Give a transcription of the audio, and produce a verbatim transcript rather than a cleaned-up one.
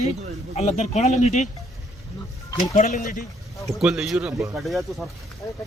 అలా దాని కొడలు నీటి, దాని కొడలు నీటి. ఒక్కళ్ళు.